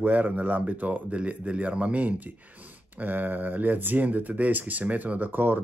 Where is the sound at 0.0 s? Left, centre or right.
Right.